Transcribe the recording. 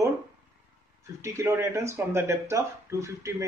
Load 50 kilonewtons from the depth of 250